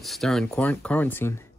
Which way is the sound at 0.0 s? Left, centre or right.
Centre.